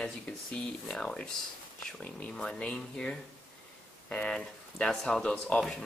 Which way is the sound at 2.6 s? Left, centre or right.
Centre.